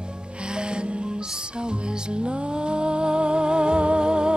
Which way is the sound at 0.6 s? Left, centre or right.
Right.